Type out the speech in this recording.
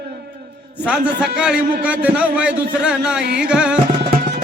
सांज सकाळी मुखात नाव बाई दुसरं नाही ग.